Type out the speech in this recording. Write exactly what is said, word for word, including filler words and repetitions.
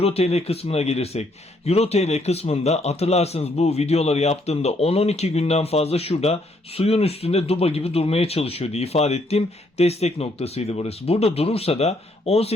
Euro T L kısmına gelirsek, Euro T L kısmında hatırlarsınız bu videoları yaptığımda on on iki günden fazla şurada suyun üstünde duba gibi durmaya çalışıyor diye ifade ettiğim destek noktasıydı burası. Burada durursa da on sekiz